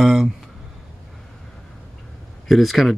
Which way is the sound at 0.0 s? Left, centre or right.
Centre.